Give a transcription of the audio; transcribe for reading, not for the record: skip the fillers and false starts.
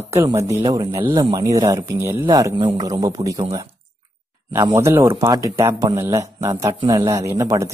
மக்கள் மத்தியில் ஒரு நல்ல மனிதராக இருப்பீங்க. எல்லாருக்குமே உங்களை ரொம்ப பிடிக்குங்க. நான் முதல்ல ஒரு பாட்டு டேப் பண்ணல, நான் தட்டினல, அது என்ன பாட்டு?